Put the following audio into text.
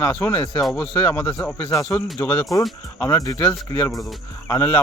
আসুন, এসে অবশ্যই আমাদের অফিসে আসুন, যোগাযোগ করুন, আমরা ডিটেলস ক্লিয়ার বলে দেবো। আর নাহলে।